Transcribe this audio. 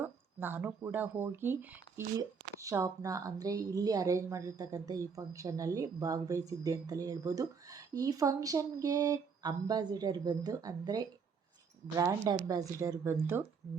ನಾನು ಕೂಡ ಹೋಗಿ ಈ ಶಾಪ್ನ, ಅಂದರೆ ಇಲ್ಲಿ ಅರೇಂಜ್ ಮಾಡಿರ್ತಕ್ಕಂಥ ಈ ಫಂಕ್ಷನಲ್ಲಿ ಭಾಗವಹಿಸಿದ್ದೆ ಅಂತಲೇ ಹೇಳ್ಬೋದು. ಈ ಫಂಕ್ಷನ್ಗೆ ಅಂಬಾಸಿಡರ್ ಬಂದು, ಅಂದರೆ ಬ್ರ್ಯಾಂಡ್ ಅಂಬಾಸಿಡರ್ ಬಂದು.